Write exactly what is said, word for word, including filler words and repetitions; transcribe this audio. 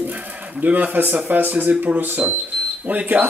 Deux mains face à face, les épaules au sol. On écarte.